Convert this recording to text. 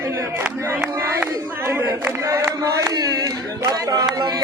പട്ടാളം.